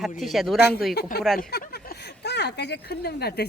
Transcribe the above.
밥티시아 노랑도 있고 보라. 딱 아까 저 큰 놈 같아.